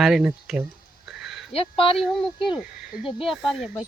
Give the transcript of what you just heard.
મારે નથી કેવું. એક પારી હું કર્યું, જે બે પારી બાકી.